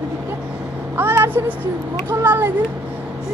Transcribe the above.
Birlikte. Ama derseniz ki motorlarla edelim.